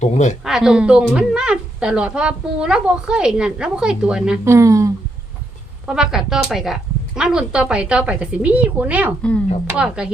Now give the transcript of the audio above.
รงๆเลย ค่ะตรงๆมันมาตลอดเพราะว่าปู่เราบ่เคยนั่นเราบ่เคยตัวนะ อืม เพราะว่าก็ต่อไปก็มารุ่นต่อไปต่อไปก็สิมีคู่แนว อืม พ่อก็